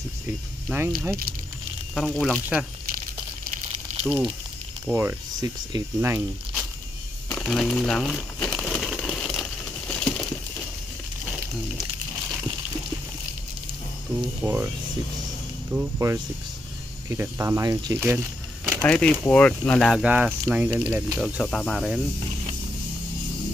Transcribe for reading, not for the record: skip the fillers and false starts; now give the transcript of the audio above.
6, 8, 9. Ay, parang kulang siya. 2, 4, 6, 8, 9. 9 lang. 2, 4, 6, 2, 4, 6, 8. Tama yung chicken. Ay, ito yung pork na lagas. 9, 10, 11, 12. So, tama rin.